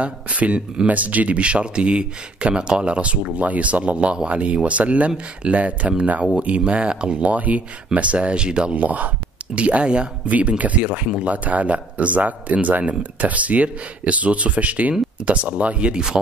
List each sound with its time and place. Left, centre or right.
0.0 s speech: right
8.8 s speech: right